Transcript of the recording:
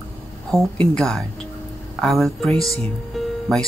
Hope in God. I will praise Him, my